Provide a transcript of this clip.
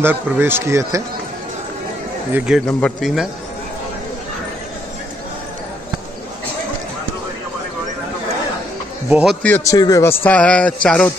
अंदर प्रवेश किए थे। ये गेट नंबर 3 है। बहुत ही अच्छी व्यवस्था है, चारों।